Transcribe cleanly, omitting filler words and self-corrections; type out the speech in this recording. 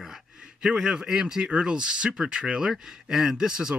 Here we have AMT Ertl's Super Trailer, and this is a